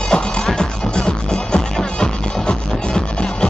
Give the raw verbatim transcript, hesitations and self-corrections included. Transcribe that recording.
(no speech)